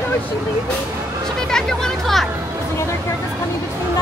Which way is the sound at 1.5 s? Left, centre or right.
Centre.